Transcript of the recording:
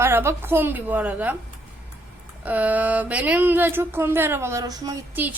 Araba kombi bu arada. Benim de çok kombi arabalar hoşuma gittiği için.